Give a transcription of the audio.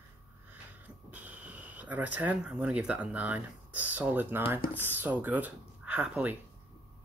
Out of 10, I'm going to give that a 9. Solid 9. That's so good. Happily.